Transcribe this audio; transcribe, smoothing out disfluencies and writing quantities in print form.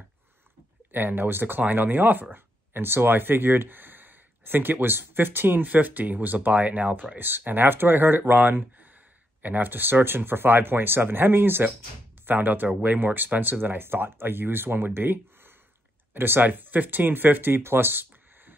And I was declined on the offer. And so I figured, I think it was $1,550 was a buy it now price. And after I heard it run, and after searching for 5.7 Hemis that found out they're way more expensive than I thought a used one would be, I decided $1,550 plus